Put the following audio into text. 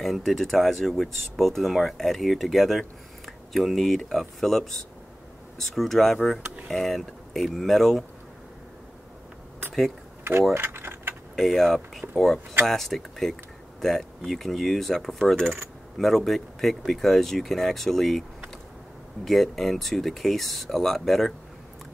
And digitizer, which both of them are adhered together. You'll need a Phillips screwdriver and a metal pick or a plastic pick that you can use. I prefer the metal pick because you can actually get into the case a lot better.